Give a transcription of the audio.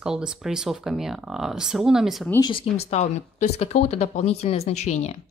Колоды с прорисовками, с рунами, с руническими ставами, то есть какое-то дополнительное значение.